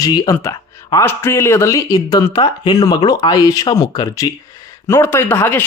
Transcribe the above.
ಅಂತ. ಆಸ್ಟ್ರೇಲಿಯಾದಲ್ಲಿ ಇದ್ದಂಥ ಹೆಣ್ಣು ಮಗಳು ಆಯೇಷಾ ಮುಖರ್ಜಿ. ನೋಡ್ತಾ ಇದ್ದ ಹಾಗೆ.